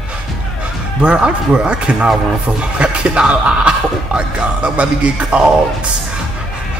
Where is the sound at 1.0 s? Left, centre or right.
Right.